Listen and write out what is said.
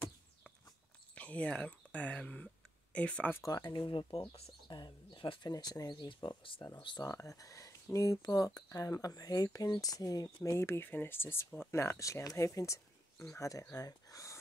Yeah, if I've got any other books, if I finish any of these books, then I'll start a new book. I'm hoping to maybe finish this one. No, actually, I'm hoping to, I don't know.